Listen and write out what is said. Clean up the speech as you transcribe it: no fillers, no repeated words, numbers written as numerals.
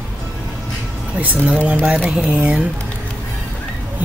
Place another one by the hand.